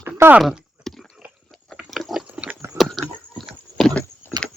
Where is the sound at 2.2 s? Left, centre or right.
Centre.